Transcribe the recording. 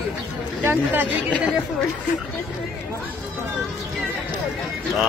Janë të djegin telefon.